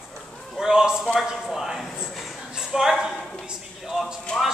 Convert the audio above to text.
Or all of Sparky's lines. Sparky will be speaking all of Tomas's.